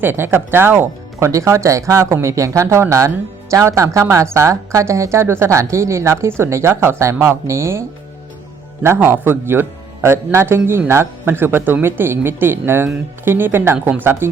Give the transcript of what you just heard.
เศษให้กับเจ้า คนที่เข้าใจข้าคงมีเพียงท่านเท่านั้น เจ้าตามข้ามาซะ ข้าจะให้เจ้าดูสถานที่ลี้ลับที่สุดในยอดเขาสายหมอกนี้ ณหอฝึกยุทธ เอิดน่าทึ่งยิ่งนัก มันคือประตูมิติอีกมิติหนึ่ง ที่นี่เป็นดั่งขุมทรัพย์จ